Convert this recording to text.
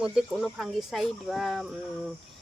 মধ্যে কোনো ফাঙ্গিসাইড বা